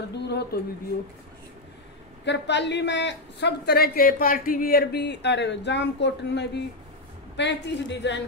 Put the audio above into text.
दूर हो तो वीडियो। कृपाली में सब तरह के पार्टी वियर भी और जाम कॉटन में भी 35 डिजाइन।